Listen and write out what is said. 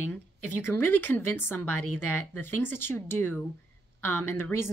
If you can really convince somebody that the things that you do and the reasons